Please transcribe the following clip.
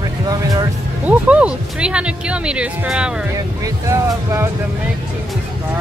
Kilometers. Woohoo! 300 kilometers per hour. And we tell about the making this car.